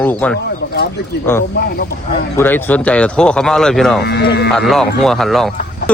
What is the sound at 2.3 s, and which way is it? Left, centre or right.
Speech, centre.